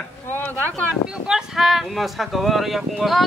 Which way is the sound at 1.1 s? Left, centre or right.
Centre.